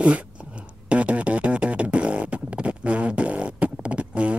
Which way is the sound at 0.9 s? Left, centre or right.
Right.